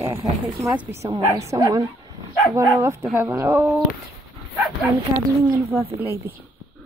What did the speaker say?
It must be somewhere, someone. I'm gonna love to have an old and cuddling and fluffy lady.